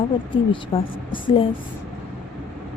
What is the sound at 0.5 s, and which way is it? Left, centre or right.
Speech, centre.